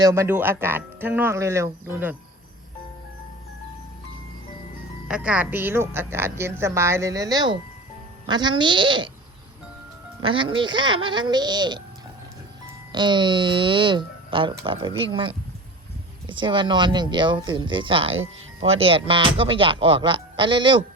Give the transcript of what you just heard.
เร็วมาดูอากาศข้างนอกเร็วๆดูหน่อย อากาศดีลูก อากาศเย็นสบายเลยเร็วๆมาทางนี้ มาทางนี้ค่ะ มาทางนี้ เออไปลูกไปไปวิ่งมั่ง ไม่ใช่ว่านอนอย่างเดียว ตื่นสายๆพอแดดมาก็ไม่อยากออกละไปเร็วๆ